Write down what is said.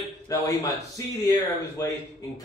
That way he might see the error of his ways and